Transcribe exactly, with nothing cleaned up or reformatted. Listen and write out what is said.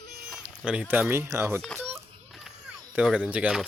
आणि इथं आम्ही आहोत. ते बघा त्यांची काय मस्त.